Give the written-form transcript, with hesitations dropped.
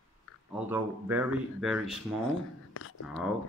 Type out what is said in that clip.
Although very, very small. No.